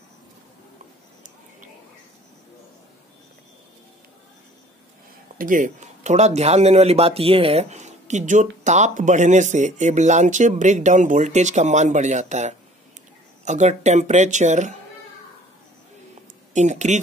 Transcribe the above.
देखिए थोड़ा ध्यान देने वाली बात यह है कि जो ताप बढ़ने से avalanche breakdown voltage का मान बढ़ जाता है। अगर टेम्परेचर इंक्रीज।